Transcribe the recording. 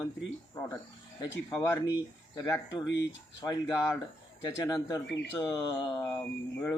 3 product याची फवारणी, त्या बॅक्टोरिच, सॉईल गार्ड, त्याच्यानंतर तुमचं.